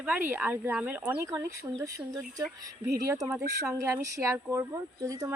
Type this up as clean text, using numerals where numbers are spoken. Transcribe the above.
বাড়ি আর গ্রামের অনেক অনেক সুন্দর সৌন্দর্য ভিডিও তোমাদের সঙ্গে আমি শেয়ার করব। যদি তোমরা